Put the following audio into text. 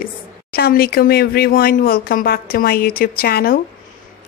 Assalamu alaikum everyone, welcome back to my YouTube channel.